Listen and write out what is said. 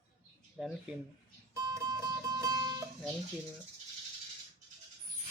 ดันขึ้น ดันขึ้น